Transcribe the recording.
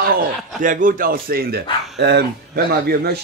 Der gut aussehende. Hör mal, wir möchten.